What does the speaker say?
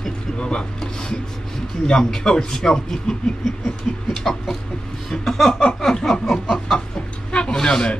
ว่าแบบ ยำแคลเซียม จักมันแนวใด